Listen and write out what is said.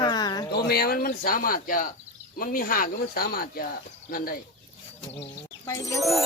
ตัวแม่มันสามารถจะมันมีหากมันสามารถจะนั่นได้ ไปเลี้ยง